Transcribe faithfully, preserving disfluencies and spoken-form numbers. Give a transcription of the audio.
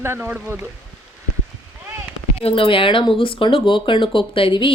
ನೋಡ್ಬೋದು. ಇವಾಗ ನಾವು ಯಾಣ ಮುಗಿಸ್ಕೊಂಡು ಗೋಕರ್ಣಕ್ಕೆ ಹೋಗ್ತಾ ಇದೀವಿ.